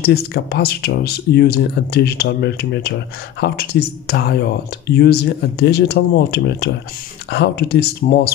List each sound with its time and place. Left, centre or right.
0.0 s speech: left